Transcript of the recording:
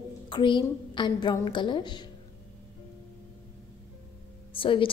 Cream and brown colour. So ఇవి.